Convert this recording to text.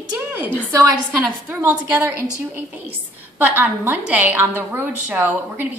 Did. So I just kind of threw them all together into a vase. But on Monday on the Rhode Show, we're going to be